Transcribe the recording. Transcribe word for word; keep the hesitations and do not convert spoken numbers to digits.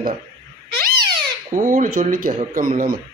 கூழ் சொல்லிக்க வெக்கம் இல்லாமல்.